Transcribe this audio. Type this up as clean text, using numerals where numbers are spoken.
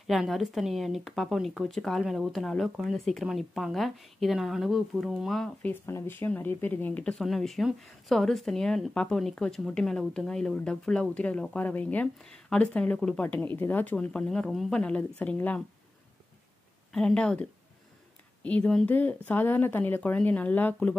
இல்லை அந்த அரிசி தண்ணியை பாப்பாவை நிற்க வச்சு கால் மேலே ஊற்றினாலோ குழந்தை சீக்கிரமாக நிற்பாங்க. இதை நான் அனுபவபூர்வமாக ஃபேஸ் பண்ண விஷயம், நிறைய பேர் இது என்கிட்ட சொன்ன விஷயம். ஸோ அரிசி தண்ணியை பாப்பாவை நிற்க வச்சு முட்டி மேலே ஊற்றுங்க, இல்லை ஒரு டப் ஃபுல்லாக ஊற்றிட்டு அதில் உட்கார வைங்க, அரிசி தண்ணியில் குளிப்பாட்டுங்க. இது ஏதாச்சும் ஒன்று பண்ணுங்கள், ரொம்ப நல்லது, சரிங்களா? ரெண்டாவது, இது வந்து சாதாரண தண்ணியில் குழந்தைய நல்லா குளிப்பாட்ட.